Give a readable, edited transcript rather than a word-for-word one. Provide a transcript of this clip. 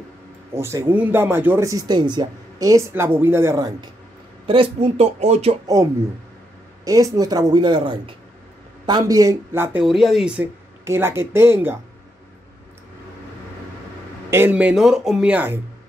o segunda mayor resistencia es la bobina de arranque. 3.8 ohmios es nuestra bobina de arranque. También la teoría dice que la que tenga el menor ohmiaje.